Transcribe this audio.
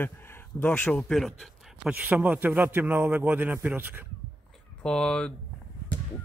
Došao u Pirot. Pa ću samo da te vratim na ove godine pirotske. Pa,